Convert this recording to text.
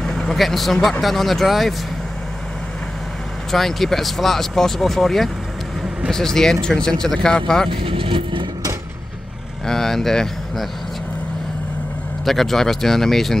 We're getting some work done on the drive. Try and keep it as flat as possible for you. This is the entrance into the car park. And the digger driver's doing an amazing